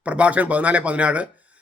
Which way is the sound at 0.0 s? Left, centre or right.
Right.